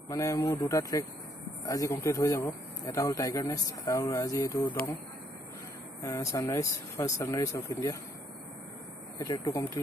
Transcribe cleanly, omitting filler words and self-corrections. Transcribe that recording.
মানে মোৰ দুটা ট্ৰেক আজি কমপ্লিট হৈ যাব। এটা হ'ল টাইগাৰ নেষ্ট আৰু আজি এইটো দং sunrise, first sunrise of India. এই ট্ৰেকটো কমপ্লিট।